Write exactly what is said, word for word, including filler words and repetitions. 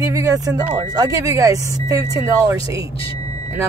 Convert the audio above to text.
Give you guys ten dollars. I'll give you guys fifteen dollars each. And I'm